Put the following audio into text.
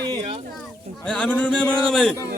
আমিনুর মেয়ে মারা ভাই।